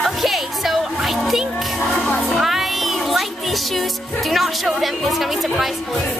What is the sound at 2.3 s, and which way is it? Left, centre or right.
Music, centre.